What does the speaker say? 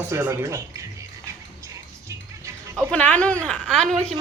हसू यायला लागले ना. अहो, पण आणून अनोळखी.